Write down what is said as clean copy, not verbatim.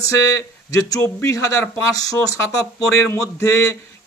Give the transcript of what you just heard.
যে 24,577-এর মধ্যে।